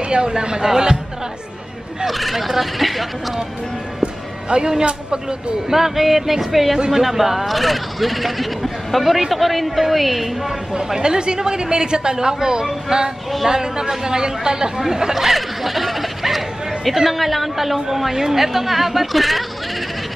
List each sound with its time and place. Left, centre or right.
0.1 s a woman's voice: right
2.0 s speech: centre
4.0 s speech: right
5.7 s a woman's voice: centre
10.7 s a woman's voice: right
15.1 s a sound: centre
17.1 s a woman's voice: centre